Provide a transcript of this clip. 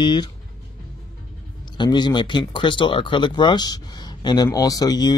I'm using my pink crystal acrylic brush, and I'm also